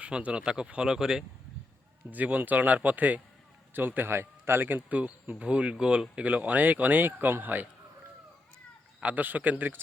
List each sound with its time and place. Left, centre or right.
0.0 s speech: centre
2.0 s speech: centre
9.0 s speech: centre